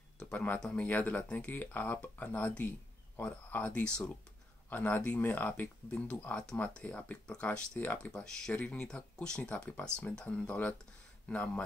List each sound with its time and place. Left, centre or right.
0.2 s speech: centre
4.6 s speech: left